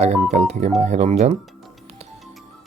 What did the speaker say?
আগামীকাল থেকে মাহে রমজান।